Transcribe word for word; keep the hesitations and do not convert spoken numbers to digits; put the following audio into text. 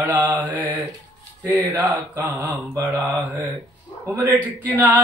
बड़ा है, तेरा काम बड़ा है। उमरेठ किनारे।